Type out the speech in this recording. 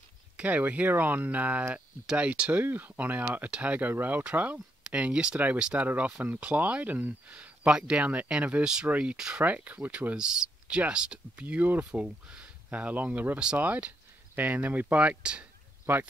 Okay, we're here on day two on our Otago Rail Trail, and yesterday we started off in Clyde and biked down the anniversary track, which was just beautiful along the riverside, and then we biked